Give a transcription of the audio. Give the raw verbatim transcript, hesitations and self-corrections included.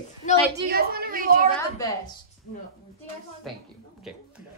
No, do you guys want to redo that? You are the best. No. Do you guys want Thank you. Okay.